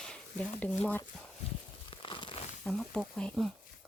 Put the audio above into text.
เดี๋ยวดึงมอด เอามาปกไว้